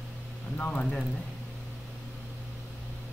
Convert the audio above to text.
안 나오면 안 되는데.